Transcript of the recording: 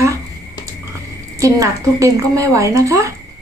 กินหนักทุกเย็นก็ไม่ไหวนะคะ